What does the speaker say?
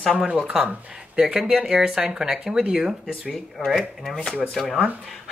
Someone will come. There can be an air sign connecting with you this week, all right? And let me see what's going on.